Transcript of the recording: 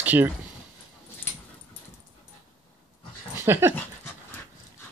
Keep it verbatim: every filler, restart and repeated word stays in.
Cute.